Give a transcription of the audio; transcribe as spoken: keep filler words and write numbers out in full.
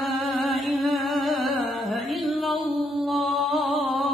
إله إلا الله.